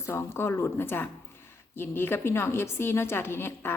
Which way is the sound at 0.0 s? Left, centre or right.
Left.